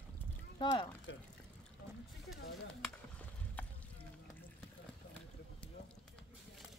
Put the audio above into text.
شاید.